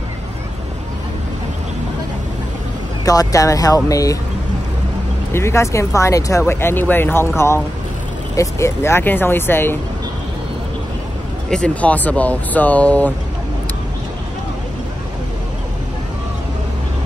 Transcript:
God damn it, help me. If you guys can find a Turtwig anywhere in Hong Kong, I can only say it's impossible. So.